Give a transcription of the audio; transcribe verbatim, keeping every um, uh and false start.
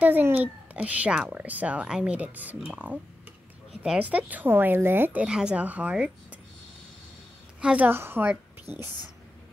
Doesn't need a shower, so I made it small. There's the toilet. It has a heart. It has a heart piece.